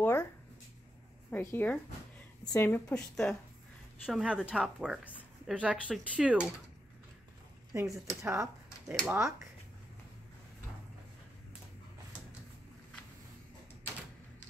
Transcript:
Right here. And Samuel, show them how the top works. There's actually two things at the top. They lock.